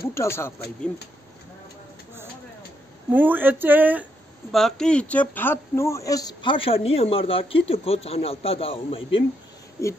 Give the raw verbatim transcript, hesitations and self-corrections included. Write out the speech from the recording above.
Buta sa paibim. Mu ete baqi che phat no es phasha ni amarda kit ko chanal ta da mai bim.